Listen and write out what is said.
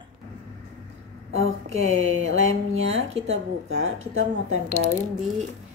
Oke, lemnya kita buka, kita mau tempelin di